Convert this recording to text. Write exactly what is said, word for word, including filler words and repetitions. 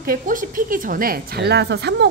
이렇게 꽃이 피기 전에 잘라서 삽목.